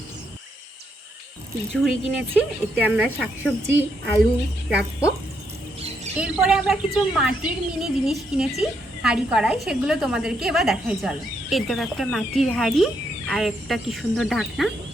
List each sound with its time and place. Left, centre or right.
1.7 s speech: centre
6.1 s speech: centre